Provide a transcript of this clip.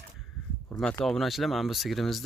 Hurmatli obunachilar, mana bu sigirimizni.